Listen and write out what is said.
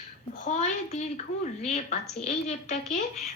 ভয় দীর্ঘ রেপ আছে, এই রেপটাকে।